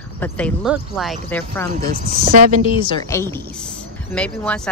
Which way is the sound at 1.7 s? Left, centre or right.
Right.